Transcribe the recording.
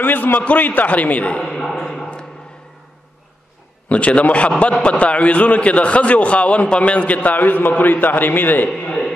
تعویذ مکروه تحریمی دی. نو چې د محبت په تعویذونو کې د خزې او خاون په منځ کې تعویذ مکروه تحریمی دی.